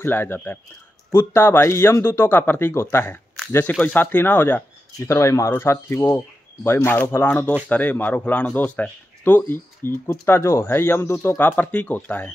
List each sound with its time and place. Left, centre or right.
0.0 s speech: left
4.9 s speech: left